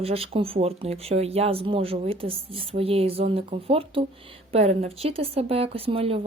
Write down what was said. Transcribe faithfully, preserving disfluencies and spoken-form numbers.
Вже ж комфортно, якщо я зможу вийти зі своєї зони комфорту, перенавчити себе якось малювати.